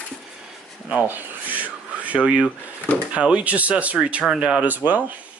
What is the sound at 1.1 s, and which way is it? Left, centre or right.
Rub, right.